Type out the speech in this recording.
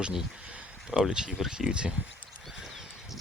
Правлячій верхівці.